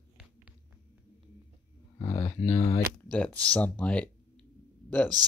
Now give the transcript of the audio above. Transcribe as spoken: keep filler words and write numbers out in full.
Uh, no, I, that sunlight. That